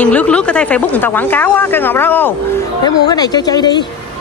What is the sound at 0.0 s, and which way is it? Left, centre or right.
Speech, centre.